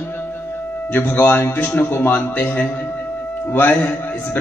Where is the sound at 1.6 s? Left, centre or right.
Left.